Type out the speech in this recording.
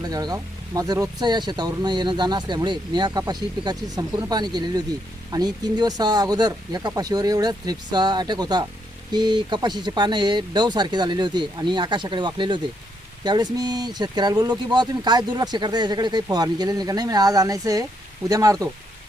जळगाव. माझं रोजचं या शेतावरून येणं जाणं असल्यामुळे मी या कपाशी पिकाची संपूर्ण पाहणी केलेली होती आणि 3 दिवस अगोदर या कपाशीवर एवढ्या थ्रिप्सचा अटॅक होता की कपाशीचे पानं हे डवसारखे झालेले होते आणि आकाशाकडे वाकलेले होते. त्यावेळेस मी शेतकऱ्याला बोललो की बाबा, तुम्ही काय दुर्लक्ष करता याच्याकडे, काही फवारणी केलेली नाही का? नाही म्हणे, आज आणायचं आहे, उद्या मारतो.